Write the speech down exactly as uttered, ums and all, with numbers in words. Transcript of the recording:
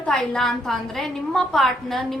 ಇಲ್ಲ ಅಂತ ಅಂದ್ರೆ ನಿಮ್ಮ ಪಾರ್ಟ್ನರ್.